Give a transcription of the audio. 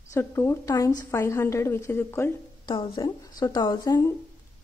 So 2 times 500, which is equal 1000. So 1000.